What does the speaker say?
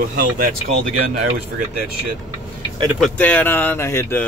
Hell that's called again. I always forget that shit. I had to put that on. I had to